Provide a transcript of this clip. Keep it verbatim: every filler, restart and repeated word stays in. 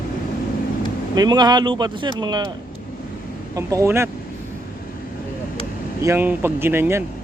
May mga halo pa to, sir, mga pampakunat. Yang pagginanyan.